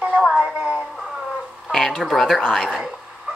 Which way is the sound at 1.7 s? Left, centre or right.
Centre.